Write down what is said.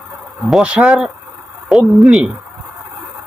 বসার অগ্নি।